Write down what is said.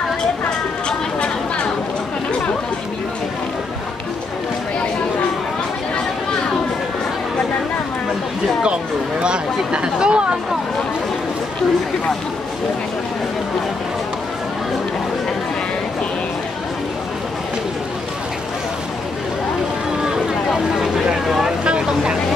วันนั้นน่ะมา มันถือกล่องอยู่ไม่ว่า ก็วางกล่อง เข้าตรงไหน